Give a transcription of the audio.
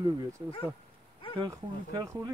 წელს და ფერხული.